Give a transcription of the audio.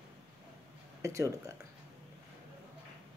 വെച്ച് കൊടുക്കുക.